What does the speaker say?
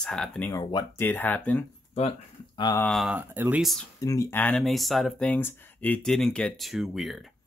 Happening or what did happen. But at least in the anime side of things, it didn't get too weird.